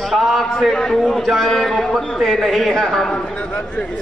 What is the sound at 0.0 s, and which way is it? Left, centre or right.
A man's voice, centre.